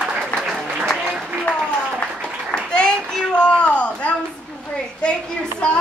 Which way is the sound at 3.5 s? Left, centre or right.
Left.